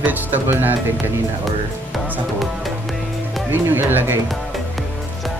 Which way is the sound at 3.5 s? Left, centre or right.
Right.